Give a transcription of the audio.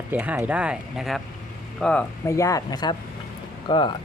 เสียหายได้นะครับ ก็ไม่ยากนะครับ ก็